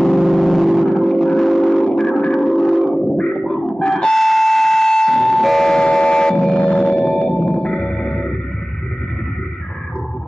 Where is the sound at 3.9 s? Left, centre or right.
Centre.